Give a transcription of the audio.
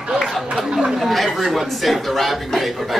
Everyone saved the wrapping paper back.